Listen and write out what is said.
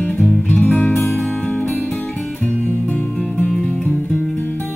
(no speech)